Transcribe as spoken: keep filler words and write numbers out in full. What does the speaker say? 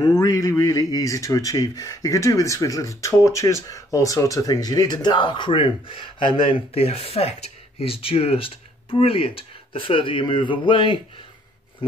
Really, really easy to achieve. You could do this with little torches, all sorts of things. You need a dark room, and then the effect is just brilliant. The further you move away, the